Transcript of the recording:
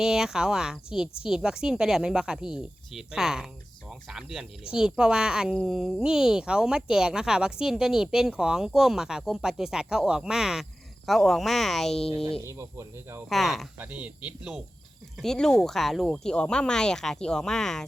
ม่เขาอ่ะ ฉีดวัคซีนไปแล้วแม่นบ่ค่ะพี่ ฉีดไป ค่ะ 2-3 เดือนทีเดียว ฉีดเพราะว่าอันมีเขามาแจกนะคะ วัคซีนตัวนี้เป็นของกรมอะค่ะกรมปศุสัตว์เขาออกมาไอ แต่นี้บ่พ้นคือเขา ค่ะ บัดนี้ติดลูก ติดลูกค่ะ ลูกที่ออกมาใหม่อะค่ะ ที่ออกมา